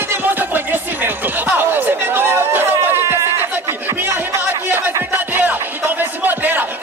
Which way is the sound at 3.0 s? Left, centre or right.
Right.